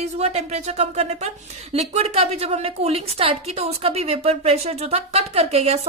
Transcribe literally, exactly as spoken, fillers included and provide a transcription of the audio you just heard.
हुआ टेम्परेचर कम करने पर। लिक्विड का भी जब हमने कूलिंग स्टार्ट की तो उसका भी वेपर प्रेशर जो था कट करके गया।